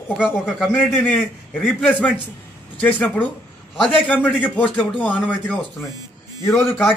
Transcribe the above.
ఒక కమ్యూనిటీని రీప్లేస్మెంట్ చేసినప్పుడు అదే కమ్యూనిటీకి పోస్టులు ఇవ్వడం ఆనవాయితీగా వస్తున్నాయి. ఈరోజు.